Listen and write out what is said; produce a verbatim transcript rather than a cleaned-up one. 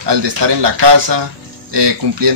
Al de estar en la casa, eh, cumpliendo.